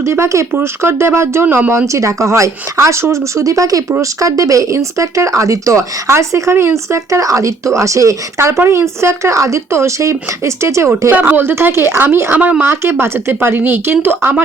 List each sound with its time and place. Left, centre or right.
0.0 s speech: right
1.9 s speech: right
11.1 s speech: right
12.4 s speech: centre
12.6 s speech: right